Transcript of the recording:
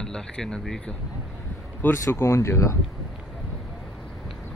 अल्लाह के नबी का पुरसुकून जगह।